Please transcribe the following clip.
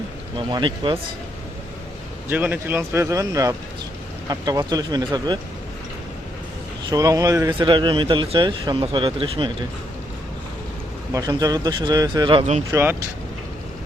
বা মানিক 5, যে কোনো একটি লঞ্চ পেয়ে যাবেন। রাত 8টা 45 মিনিটে ছাড়বে। শোলামুলা থেকে ছেড়ে আসবে মিতালি 4 সন্ধ্যা 6টা 30 মিনিটে। ভাসানচরের উদ্দেশ্যে রয়েছে রাজহংস 8।